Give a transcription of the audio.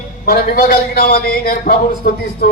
మనం ఇవ్వగలిగినామని నేను ప్రభువుని స్తుతిస్తూ.